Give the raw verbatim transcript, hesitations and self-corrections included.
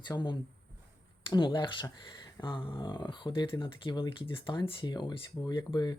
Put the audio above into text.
Цьому, ну, легше а, ходити на такі великі дистанції. Ось, бо якби.